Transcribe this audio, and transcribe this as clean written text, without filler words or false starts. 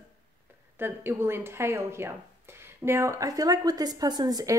that it will entail here. Now, I feel like with this person's